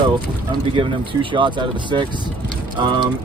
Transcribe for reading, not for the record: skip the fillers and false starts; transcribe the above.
So I'm gonna be giving him 2 shots out of the 6.